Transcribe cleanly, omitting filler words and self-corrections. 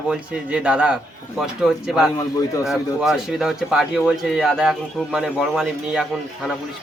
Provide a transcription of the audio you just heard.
বলছে যে দাদা খুব কষ্ট হচ্ছে বা ভারী মাল বইতে অসুবিধা হচ্ছে। খুব অসুবিধা হচ্ছে। পার্টিও বলছে যে দাদা এখন খুব মানে বড় মাল এমনি এখন থানা পুলিশ।